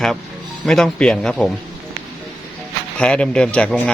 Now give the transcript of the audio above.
ครับ ไม่ต้องเปลี่ยนครับผม แท้เดิมๆจากโรงงาน